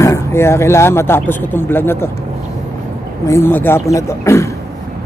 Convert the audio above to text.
Kaya kailangan matapos ko tong vlog na to ngayong maghapon na to.